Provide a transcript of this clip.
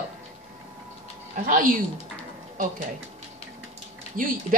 I saw you. Okay. You.